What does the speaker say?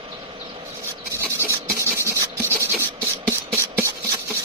(no speech)